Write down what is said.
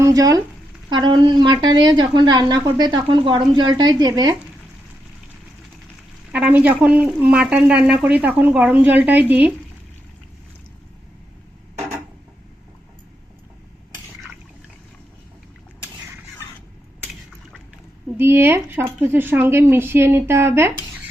জল, কারণ মাটনে যখন রান্না করবে তখন গরম জলটাই দেবে। আর আমি যখন মাটন রান্না করি তখন গরম জলটাই দিই। দিয়ে সব কিছুর সঙ্গে মিশিয়ে নিতে হবে।